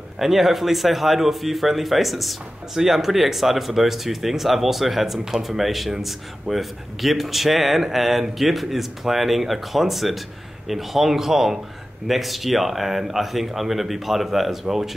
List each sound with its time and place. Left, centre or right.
0.2 s a man's voice: centre